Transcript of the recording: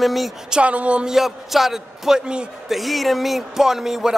In me, trying to warm me up, try to put me the heat in me. Pardon me what.